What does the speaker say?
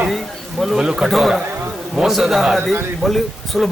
ಬಲು ಕಠೋರ, ಮೋಸದ ಹಾದಿ ಬಲು ಸುಲಭ.